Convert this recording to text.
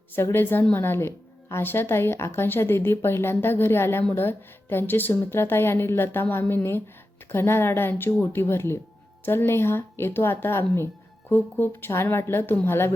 सगळेजण म्हणाले. आशाताई, आकांक्षा दीदी पहिल्यांदा घरी आल्यामुळं त्यांची सुमित्राताई आणि लता मामींनी खणानारळांची ओटी भरली. चल नेहा, येतो आता आम्ही. खूप खूप छान वाटलं तुम्हाला.